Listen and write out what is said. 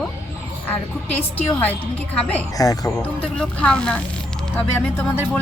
আর খুব টেস্টিও হয়। তুমি কি খাবে? হ্যাঁ, খাবো। তুমি তো এগুলো খাও না, তবে আমি তোমাদের।